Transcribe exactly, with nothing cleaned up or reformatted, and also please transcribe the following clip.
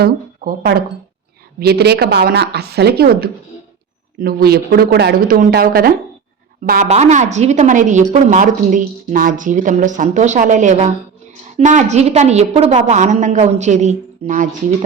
కోప్పడకు. వ్యతిరేక భావన అస్సలకి వద్దు. నువ్వు ఎప్పుడు కూడా అడుగుతూ ఉంటావు కదా, బాబా నా జీవితం అనేది ఎప్పుడు మారుతుంది? నా జీవితంలో సంతోషాలే లేవా? నా జీవితాన్ని ఎప్పుడు బాబా ఆనందంగా ఉంచేది? నా జీవితం.